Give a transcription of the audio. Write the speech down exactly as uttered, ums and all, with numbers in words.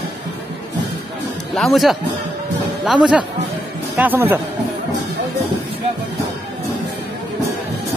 लामो छ, लामो छ, कहाँसम्म छ?